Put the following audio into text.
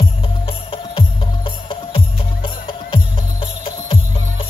(no speech)